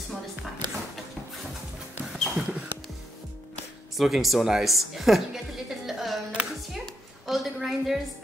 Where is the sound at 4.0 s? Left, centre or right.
Centre.